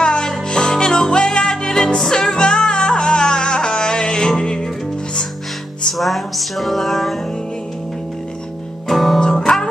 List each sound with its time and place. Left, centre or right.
0.0 s music: left
2.2 s music: left
5.9 s music: centre
8.8 s music: centre